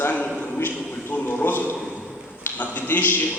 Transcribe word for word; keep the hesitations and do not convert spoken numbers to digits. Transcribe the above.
Соціально-економічного культурного розвитку на дві тисячі.